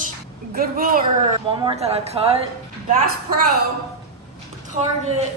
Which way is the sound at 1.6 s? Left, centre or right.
Centre.